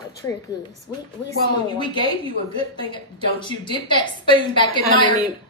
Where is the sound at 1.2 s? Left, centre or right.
Centre.